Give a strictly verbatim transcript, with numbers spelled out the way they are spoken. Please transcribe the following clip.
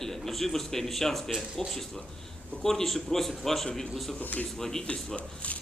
Меджибожское мещанское общество покорнейше просит ваше высокопревосходительство.